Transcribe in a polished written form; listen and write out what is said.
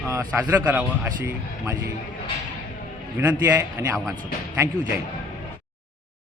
साजरं करावं अशी माझी विनंती आहे आणि आव्हानसुद्धा. Thank you. Jai Hind.